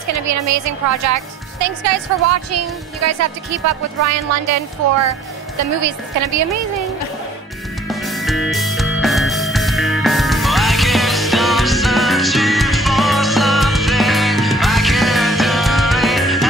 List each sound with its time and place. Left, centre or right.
0.1 s speech: right
5.6 s speech: right
7.9 s music: centre